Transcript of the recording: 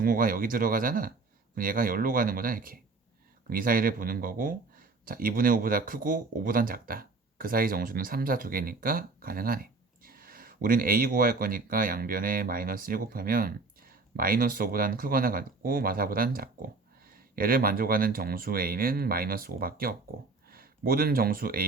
등호가 여기 들어가잖아. 그럼 얘가 열로 가는 거잖아, 이렇게. 그럼 이 사이를 보는 거고, 자, 2분의 5보다 크고 5보단 작다. 그 사이 정수는 3, 4 두 개니까 가능하네. 우린 a 구할 거니까 양변에 마이너스 1 곱하면 마이너스 5보단 크거나 같고 마사보단 작고, 얘를 만족하는 정수 a는 마이너스 5밖에 없고 모든 정수 a.